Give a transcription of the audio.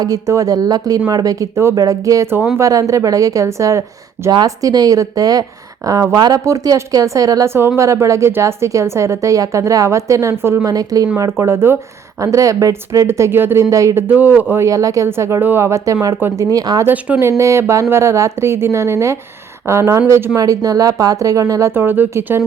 ಆಗಿತ್ತು, ಅದೆಲ್ಲ ಕ್ಲೀನ್ ಮಾಡಬೇಕಿತ್ತು. ಬೆಳಗ್ಗೆ ಸೋಮವಾರ ಅಂದರೆ ಬೆಳಗ್ಗೆ ಕೆಲಸ ಜಾಸ್ತಿನೇ ಇರುತ್ತೆ. ವಾರ ಪೂರ್ತಿ ಅಷ್ಟು ಕೆಲಸ ಇರಲ್ಲ, ಸೋಮವಾರ ಬೆಳಗ್ಗೆ ಜಾಸ್ತಿ ಕೆಲಸ ಇರುತ್ತೆ. ಯಾಕಂದರೆ ಅವತ್ತೇ ನಾನು ಫುಲ್ ಮನೆ ಕ್ಲೀನ್ ಮಾಡ್ಕೊಳ್ಳೋದು. ಅಂದರೆ ಬೆಡ್ ಸ್ಪ್ರೆಡ್ ತೆಗೆಯೋದ್ರಿಂದ ಹಿಡಿದು ಎಲ್ಲ ಕೆಲಸಗಳು ಅವತ್ತೇ ಮಾಡ್ಕೊತೀನಿ. ಆದಷ್ಟು ನಿನ್ನೆ ಭಾನುವಾರ ರಾತ್ರಿ ದಿನನೇ ನಾನ್ ವೆಜ್ ಮಾಡಿದ್ನಲ್ಲ, ಪಾತ್ರೆಗಳನ್ನೆಲ್ಲ ತೊಳೆದು ಕಿಚನ್.